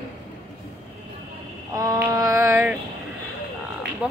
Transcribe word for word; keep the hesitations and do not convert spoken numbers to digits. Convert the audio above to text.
और।